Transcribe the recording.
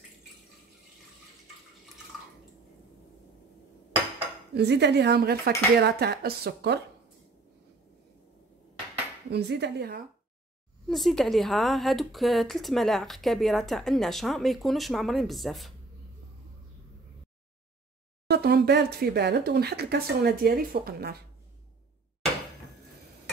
نزيد عليها مغرفه كبيرة تاع السكر، ونزيد عليها هادوك 3 ملاعق كبيرة تاع النشا، ما يكونوش معمرين بزاف. نحطهم بارد في بارد ونحط الكاسرونه ديالي فوق النار.